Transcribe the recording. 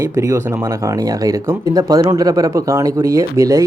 பிரயோசனமான காணியாக இருக்கும். இந்த 11.5 பரப்பு காணிக்குரிய விலை